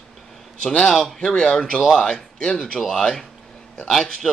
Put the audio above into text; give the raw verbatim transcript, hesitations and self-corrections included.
So now, here we are in July, end of July, and I still